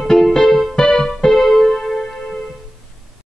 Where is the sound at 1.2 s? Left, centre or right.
Centre.